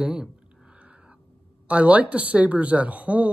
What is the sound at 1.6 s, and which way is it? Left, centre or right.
A woman's voice, right.